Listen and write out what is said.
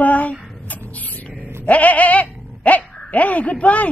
Boy. Hey, hey, hey, hey, hey, good boy.